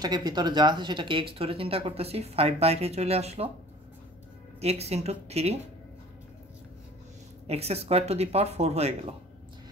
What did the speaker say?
এটাকে ভিতরে যা আছে সেটাকে এক্স ধরে চিন্তা করতেছি, 5 বাইরে চলে আসলো, x into 3 x square to the power 4 হয়ে গেল।